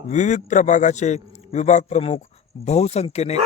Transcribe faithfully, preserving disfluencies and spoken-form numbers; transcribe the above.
विविध प्रभागाचे विभाग प्रमुख बहुसंख्येने.